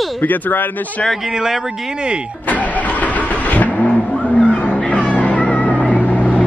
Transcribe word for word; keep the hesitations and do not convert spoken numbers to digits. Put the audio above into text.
We get to ride in this Cherogini Lamborghini.